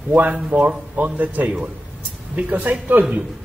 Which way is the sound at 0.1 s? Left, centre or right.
Right.